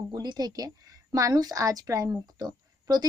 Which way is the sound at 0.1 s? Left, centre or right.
Right.